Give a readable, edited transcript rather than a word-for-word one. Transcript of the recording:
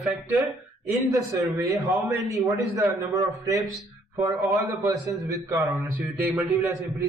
Factor in the survey what is the number of trips for all the persons with car owners. So you take multiply simply.